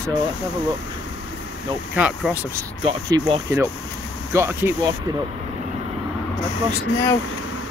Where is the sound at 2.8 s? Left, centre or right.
Centre.